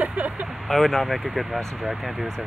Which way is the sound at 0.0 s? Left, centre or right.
Right.